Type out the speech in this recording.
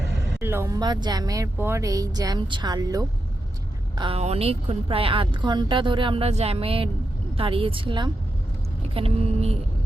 লম্বা জ্যামের পর এই জ্যাম ছাড়লো। অনেকক্ষণ, প্রায় আধ ঘন্টা ধরে আমরা জ্যামে দাঁড়িয়েছিলাম। এখানে।